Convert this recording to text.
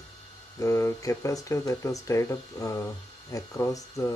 The capacitor that was tied up across the